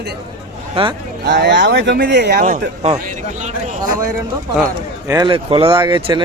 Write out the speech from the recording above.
59, 50. 42. ఏం లేదు, కొలదాగే.